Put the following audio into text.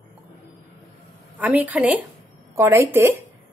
আমি এখানে কড়াইতে